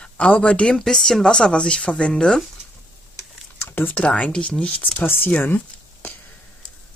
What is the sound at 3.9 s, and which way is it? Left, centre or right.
Speech, left.